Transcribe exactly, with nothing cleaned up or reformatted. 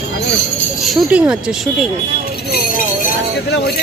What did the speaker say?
Shooting হচ্ছে, shooting.